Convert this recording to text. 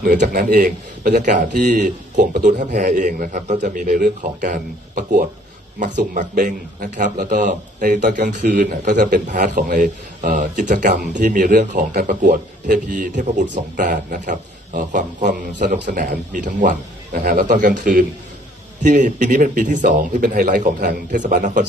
เหนือจากนั้นเองบรรยากาศที่ข่วงประตูท่าแพเองนะครับ ก็จะมีในเรื่องของการประกวดหมักสุ่มหมักเบงนะครับ แล้วก็ในตอนกลางคืนน่ะก็จะเป็น part ของใน กิจกรรมที่มีเรื่องของการประกวดเทพีเทพบุตรสงกรานต์นะครับความสนุกสนานมีทั้งวันนะฮะแล้วตอนกลางคืน ที่ปีนี้เป็นปีที่ 2 ที่เป็นไฮไลท์ของทางเทศบาลนคร